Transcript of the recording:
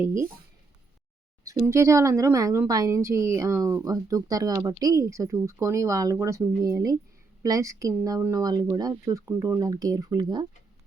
Swim చేసే వాళ్ళందరూ maximum పైనుంచి దూకుతారు కాబట్టి సో చూసుకొని వాళ్ళు కూడా స్విమ్ చేయాలి. ప్లస్ కింద ఉన్న వాళ్ళు కూడా చూసుకుంటూ ఉండాలి కేర్ఫుల్గా.